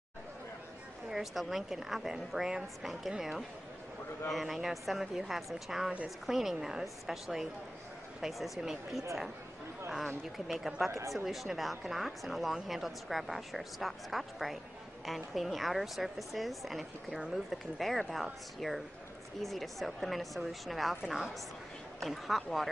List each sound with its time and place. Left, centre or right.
1.1 s speech: centre
10.9 s speech: right
11.1 s a woman's voice: centre